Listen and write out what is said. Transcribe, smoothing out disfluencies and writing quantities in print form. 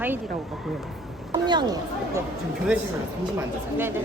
하이디라오가 보여요. 한 명이에요. 네. 지금 교대식으로 잠시만 앉으세요. 네네.